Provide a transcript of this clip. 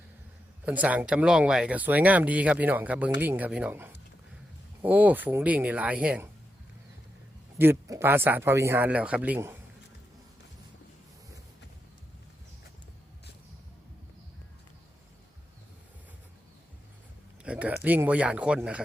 เพิ่นสร้างจำลองไว้ก็สวยงามดีครับพี่น้องครับเบิ่งลิงครับพี่น้อง โอ้ฝูงลิงนี่หลายแห้ง ยึดปราสาทพระวิหารแล้วครับลิง แล้วก็ลิงบ่ย่านคนนะครับ